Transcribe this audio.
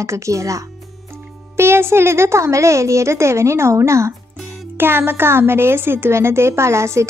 කියලා. පියසිලිද තම ලේලියට දෙවැනි නොවුණා. කෑම කාමරයේ සිදුවෙන දේ බලා සිටි.